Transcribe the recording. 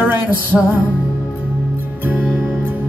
Ain't a sun.